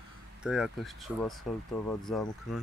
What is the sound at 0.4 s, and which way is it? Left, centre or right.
Speech, centre.